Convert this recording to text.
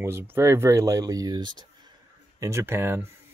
Was very, very lightly used in Japan.